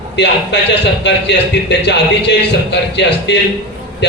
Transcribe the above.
ते आत्ताच्या सरकारचे असतील, त्याच्या आधीच्याही सरकारचे असतील. त्या.